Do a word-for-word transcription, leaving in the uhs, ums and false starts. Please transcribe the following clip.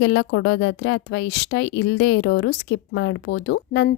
ಎಲ್ಲ ಕೊಡೋದಾದರೆ ಅಥವಾ ಇಷ್ಟ ಇಲ್ಲದೆ ಇರೋರು ಸ್ಕಿಪ್ ಮಾಡ್ಬೋದು. ನಂತರ.